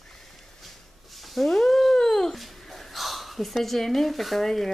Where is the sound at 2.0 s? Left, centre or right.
Left.